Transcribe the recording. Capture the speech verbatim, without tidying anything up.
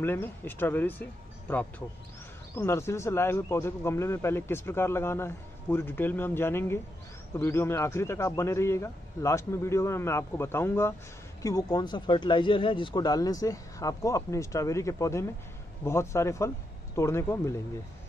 गमले में स्ट्रॉबेरी से प्राप्त हो। तो नर्सरी से लाए हुए पौधे को गमले में पहले किस प्रकार लगाना है पूरी डिटेल में हम जानेंगे, तो वीडियो में आखिरी तक आप बने रहिएगा। लास्ट में वीडियो में मैं आपको बताऊंगा कि वो कौन सा फर्टिलाइज़र है जिसको डालने से आपको अपने स्ट्रॉबेरी के पौधे में बहुत सारे फल तोड़ने को मिलेंगे।